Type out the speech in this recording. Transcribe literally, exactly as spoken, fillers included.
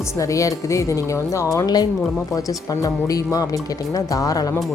நிறைய இருக்குது. இது நீங்கள் வந்து ஆன்லைன் மூலமாக பர்ச்சேஸ் பண்ண முடியுமா அப்படின்னு கேட்டிங்கன்னா தாராளமாக.